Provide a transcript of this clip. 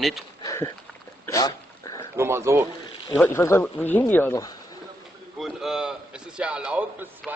Nicht. Ja, nur mal so. Ich weiß gar nicht, wo ich hingehe, Alter. Und es ist ja erlaubt, bis